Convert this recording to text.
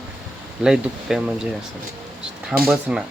लय दुखतंय, म्हणजे असं थांबच ना.